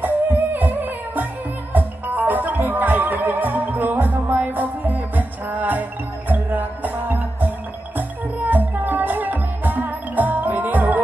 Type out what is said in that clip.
พี่มาอิง ต้องมีไก่จริงๆกลัวทำไมเพราะพี่เป็นชายรักมาก รักกันไม่นาน ปีนี้หนู